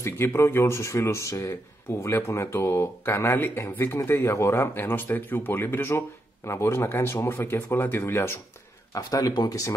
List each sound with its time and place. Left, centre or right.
0.0 s speech: left
1.5 s speech: left
8.9 s speech: left